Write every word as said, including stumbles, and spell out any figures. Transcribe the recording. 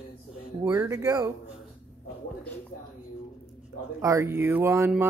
Where to go? Are you on my